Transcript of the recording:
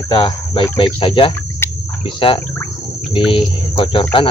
Kita baik-baik saja, bisa dikocorkan.